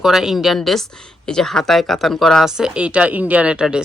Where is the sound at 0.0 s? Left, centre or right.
Centre.